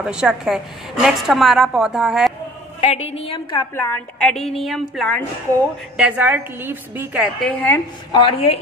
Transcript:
आवश्यक है। नेक्स्ट हमारा पौधा है एडेनियम का plant. Adenium plant को डेजर्ट लीव्स भी कहते हैं और ये